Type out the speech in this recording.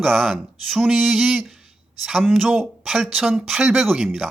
순이익이 3조 8,800억입니다.